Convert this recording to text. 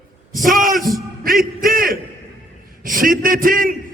Söz bitti. Şiddetin.